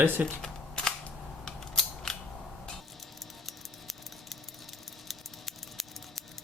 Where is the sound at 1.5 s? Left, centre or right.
Centre.